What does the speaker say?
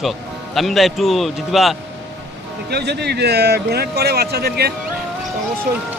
তামিমদা একটু জিতবা। কেউ যদি ডোনেট করে বাচ্চাদেরকে তো অবশ্যই।